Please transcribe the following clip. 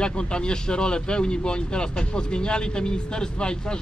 Jaką tam jeszcze rolę pełni, bo oni teraz tak pozmieniali te ministerstwa i każdy.